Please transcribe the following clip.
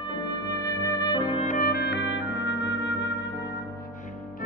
(no speech)